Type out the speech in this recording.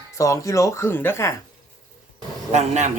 2 กิโลครึ่งเด้อค่ะ ตั้งน้ำ